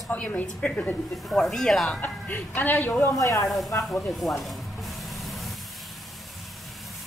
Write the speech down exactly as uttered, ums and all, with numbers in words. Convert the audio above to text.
炒越没劲儿了，火闭了。刚才油要冒烟了，我就把火给关了。